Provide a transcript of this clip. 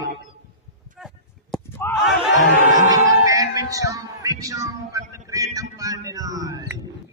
Big shot, but the great umpire denied.